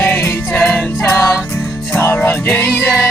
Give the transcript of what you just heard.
ချမ်းသာ ထာဝရငြိမ်းချမ